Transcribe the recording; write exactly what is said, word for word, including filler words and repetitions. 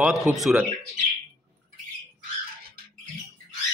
बहुत खूबसूरत।